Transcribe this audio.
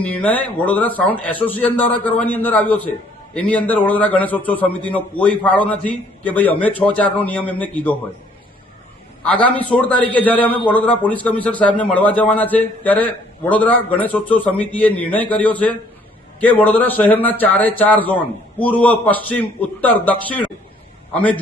નિર્ણય Vadodara sound association દ્વારા કરવાની અંદર આવ્યો છે. એની અંદર વડોદરા ગણેશોત્સવ સમિતિનો કોઈ ફાળો નથી કે ભાઈ, અમે 6-4નો નિયમ એમને કીધો હોય. આગામી 16 તારીખે જ્યારે અમે વડોદરા પોલીસ કમિશનર સાહેબને મળવા જવાના છે, ત્યારે વડોદરા ગણેશોત્સવ સમિતિએ નિર્ણય કર્યો છે કે વડોદરા શહેરના ચારે ચાર ઝોન, પૂર્વ, પશ્ચિમ, ઉત્તર, દક્ષિણ, અમે.